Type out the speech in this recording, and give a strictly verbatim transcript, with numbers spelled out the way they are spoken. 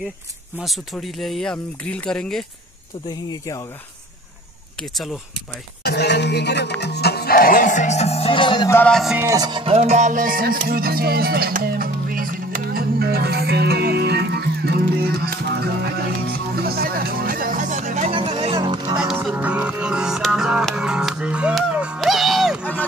मासु थोड़ी ले हम ग्रिल करेंगे तो देखेंगे क्या होगा। के चलो bye. Went face to face with all our fears, learned our lessons through the tears, made memories we knew would never fade. One day the